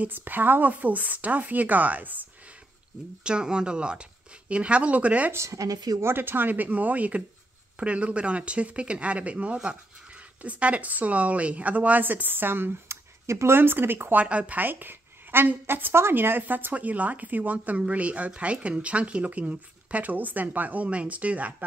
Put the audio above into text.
It's powerful stuff, you guys. You don't want a lot. You can have a look at it, and if you want a tiny bit more, you could put a little bit on a toothpick and add a bit more, but just add it slowly. Otherwise, it's your bloom's going to be quite opaque, and that's fine, you know, if that's what you like. If you want them really opaque and chunky looking petals, then by all means do that.